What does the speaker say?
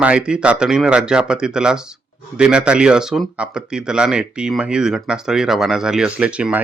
माहिती तातडीने राज्य आपत्ती दलास देण्यात आली असून आपत्ती दलाने टीमही घटनास्थळी रवाना झाली असल्याची माहिती.